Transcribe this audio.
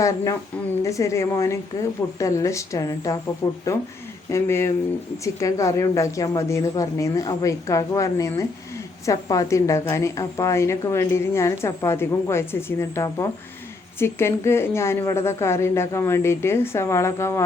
കാരണം എന്റെ ചെറിയ മോനക്ക് പുട്ടെല്ലാം ഇഷ്ടമാണ് കേട്ടോ. അപ്പോൾ പുട്ടും ചിക്കൻ കറി ഉണ്ടാക്കിയാൽ മതി എന്ന് പറഞ്ഞേന്ന്. അപ്പോൾ ഇക്കാക്ക് പറഞ്ഞേന്ന് ചപ്പാത്തി ഉണ്ടാക്കാൻ. അപ്പോൾ അതിനൊക്കെ വേണ്ടിയിട്ട് ഞാൻ ചപ്പാത്തിക്കും കുഴച്ച് വെച്ചിരുന്നു കേട്ടോ. അപ്പോൾ ചിക്കൻക്ക് ഞാനിവിടെ കറി ഉണ്ടാക്കാൻ വേണ്ടിയിട്ട് സവാളൊക്കെ.